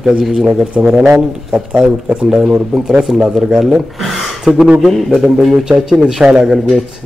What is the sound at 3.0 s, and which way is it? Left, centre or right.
Speech, centre.